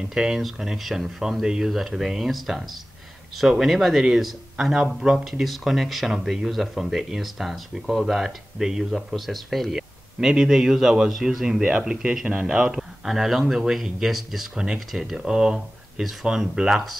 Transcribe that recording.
Maintains connection from the user to the instance. So whenever there is an abrupt disconnection of the user from the instance, we call that the user process failure. Maybe the user was using the application and along the way he gets disconnected, or his phone blacks.